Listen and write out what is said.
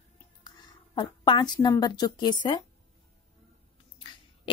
और 5 नंबर जो केस है,